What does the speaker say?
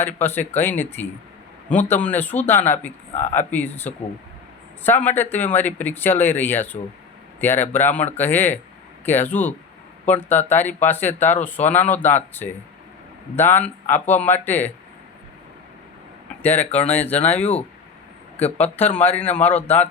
મારી પાસે કંઈ નથી. હું તમને શું દાન આપી શકું? શા માટે તમે મારી પરીક્ષા લઈ રહ્યા છો? ત્યારે બ્રાહ્મણ કહે કે હજુ પણ તારી પાસે તારો સોનાનો દાંત છે દાન આપવા માટે. ત્યારે કર્ણએ જણાવ્યું કે પથ્થર મારીને મારો દાંત.